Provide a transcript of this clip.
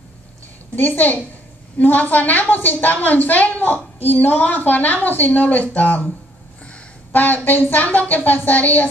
Dice, nos afanamos si estamos enfermos y no afanamos si no lo estamos. Pensando que pasaría.